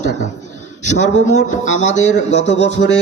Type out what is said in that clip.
টাকা। সর্বমোট আমাদের গত বছরে।